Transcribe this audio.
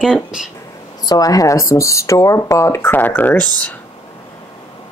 So I have some store-bought crackers.